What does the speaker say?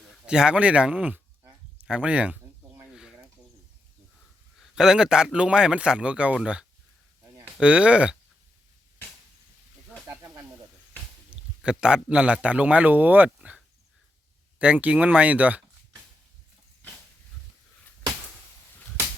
สิหักมันเฮ็ดหยัง หักมันเฮ็ดหยัง มันตรงมาอยู่ กำลังตรงอยู่ คันซั่นก็ตัดลงมาให้มันสั้นกว่าเก่าหั่นตั๊ว แล้วเนี่ย เออ ไอ้พวกตัดทำกันหมดเลย ก็ตัดนั่นล่ะ ตัดลงมาโลด แต่งกิ่งมันใหม่ตั๊ว